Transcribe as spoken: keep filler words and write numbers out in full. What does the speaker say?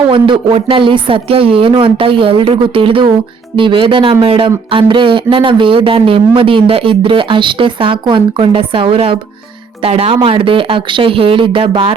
ಒಂದು ಒಟ್ನಲ್ಲಿ ಸತ್ಯ ಏನು ಅಂತ ಎಲ್ರಿಗೂ ತಿಳಿದು ನಿವೇದನಾ ಮೇಡಮ್ ಅಂದ್ರೆ ನನ್ನ ವೇದ ನೆಮ್ಮದಿಯಿಂದ ಇದ್ರೆ ಅಷ್ಟೇ ಸಾಕು ಅಂದ್ಕೊಂಡ ಸೌರಭ್ ತಡ ಮಾಡದೆ ಅಕ್ಷಯ್ ಹೇಳಿದ್ದ ಬಾರ್.